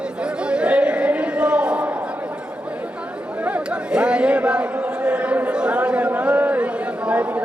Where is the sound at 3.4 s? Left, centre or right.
Centre.